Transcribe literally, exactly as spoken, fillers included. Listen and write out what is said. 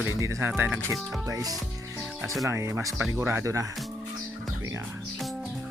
Hindi na sana tayo nag-set up, guys. Kaso lang eh, mas panigurado na. Sabi nga.